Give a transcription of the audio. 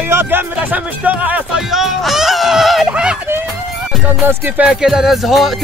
صياد جامد عشان مش تقع يا صياد. الحقني يا قناص، كفاية كده أنا زهقت.